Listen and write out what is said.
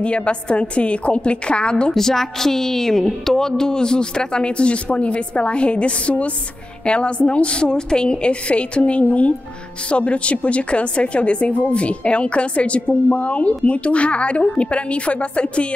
Bastante complicado, já que todos os tratamentos disponíveis pela rede SUS, elas não surtem efeito nenhum sobre o tipo de câncer que eu desenvolvi. É um câncer de pulmão muito raro e para mim foi bastante